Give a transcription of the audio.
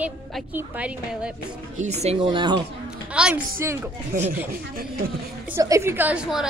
I keep biting my lips. He's single now. I'm single. So if you guys want